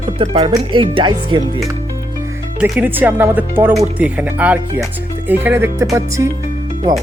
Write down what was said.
করতে পারবেন এই ডাইস গেম দিয়ে। দেখে নিচ্ছি আমরা আমাদের পরবর্তী এখানে আর কি আছে। তো এখানে দেখতে পাচ্ছি, ওয়াও।